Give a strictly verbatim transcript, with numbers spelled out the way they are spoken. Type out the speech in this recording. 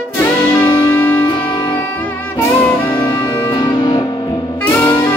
(no speech)